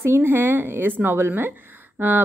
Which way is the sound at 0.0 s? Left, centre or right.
Right.